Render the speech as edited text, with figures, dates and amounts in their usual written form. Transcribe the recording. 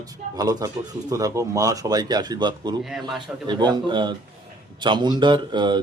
ভালো থাকো, সুস্থ থাকো, মা সবাইকে আশীর্বাদ করুক। হ্যাঁ, মা সবাইকে ভালো এবং রাখুক। চামুন্ডার।